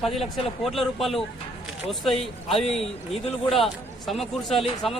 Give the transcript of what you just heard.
10 లక్షల కోట్ల రూపాయలు వస్తాయి. అవి నిధులు కూడా సమకూర్చాలి.